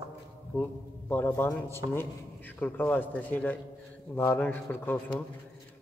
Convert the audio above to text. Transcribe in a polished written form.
Bu barabanın içini şkurka vasitəsilə, narin şkurka olsun.